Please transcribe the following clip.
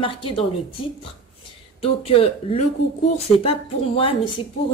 Marqué dans le titre. Donc le concours, c'est pas pour moi, mais c'est pour